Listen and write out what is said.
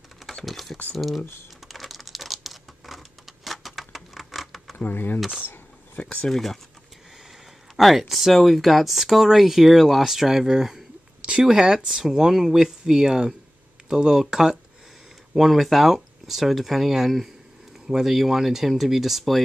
So let me fix those. Come on, hands. Fix. There we go. Alright, so we've got Skull right here, Lost Driver. Two hats, one with the little cut, one without. So depending on whether you wanted him to be displayed.